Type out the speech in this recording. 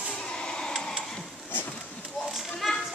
What's the matter?